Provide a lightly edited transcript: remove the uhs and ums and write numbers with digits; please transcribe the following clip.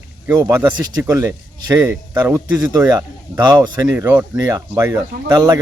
কেউ বাধা সৃষ্টি করলে সে তার উত্তেজিত হইয়া দাও শ্রেণী রড নিয়া বাইরে তার লাগে।